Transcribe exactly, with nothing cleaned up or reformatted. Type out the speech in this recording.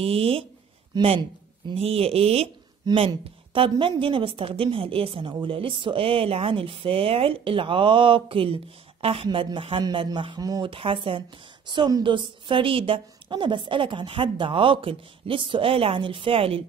إيه؟ من. ان هي إيه؟ من. طب من دي أنا بستخدمها لايه سنة أولى؟ للسؤال عن الفاعل العاقل. أحمد، محمد، محمود، حسن، سندس، فريدة. أنا بسألك عن حد عاقل، للسؤال عن الفاعل.